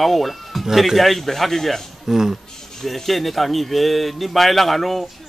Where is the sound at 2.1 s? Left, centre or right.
Centre.